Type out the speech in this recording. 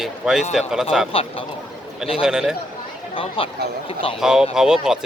ไว้เสียบโทรศัพท์ Power port ครับผม อันนี้คืออะไรนะ Power port ครับ12 Power port.